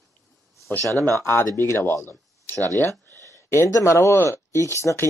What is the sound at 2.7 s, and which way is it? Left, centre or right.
Speech, right.